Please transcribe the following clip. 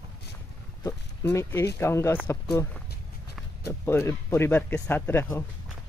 तो मैं यही कहूँगा सबको, तो परिवार के साथ रहो।